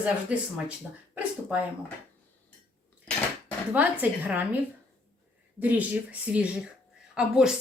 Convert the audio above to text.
Завжди смачно. Приступаємо. 20 грамів дріжджів свіжих або ж.